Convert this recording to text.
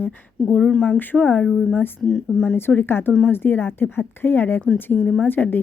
গরুর মাংস আর রুই মাছ, মানে সরি কাতল মাছ দিয়ে রাতে ভাত খাই। আর এখন চিংড়ি মাছ আর।